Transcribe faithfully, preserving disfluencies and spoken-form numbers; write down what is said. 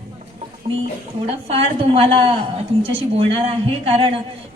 मी थोडंफार तुम्हाला तुमच्याशी बोलणार आहे, कारण.